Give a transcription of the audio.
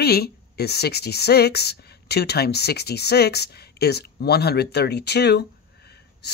3 is 66. 2 times 66 is 132.